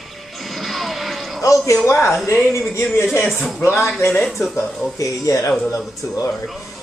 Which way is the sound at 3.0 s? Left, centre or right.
Centre.